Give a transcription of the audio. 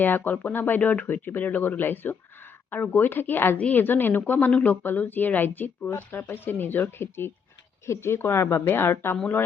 এয়া কল্পনা বাইদেউ আৰু ধৰিত্ৰী বাইদেউৰ লগত ওলাইছোঁ আৰু গৈ থাকি আজি এজন এনেকুৱা মানুহ লগ পালোঁ, যিয়ে ৰাজ্যিক পুৰস্কাৰ পাইছে নিজৰ খেতি কৰাৰ বাবে আৰু তামোলৰ।